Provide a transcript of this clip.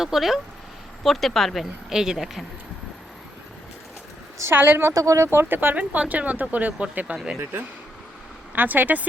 করেও পরতে পারবেন। এই যে দেখেন, শালের মতো করেও পরতে পারবেন, পঞ্চের মতো করেও পরতে পারবেন। এটা আচ্ছা, এটা।